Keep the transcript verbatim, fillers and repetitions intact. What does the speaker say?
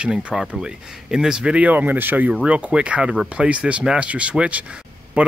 Properly. In this video, I'm going to show you real quick how to replace this master switch, but